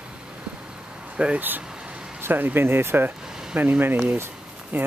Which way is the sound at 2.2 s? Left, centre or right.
Right.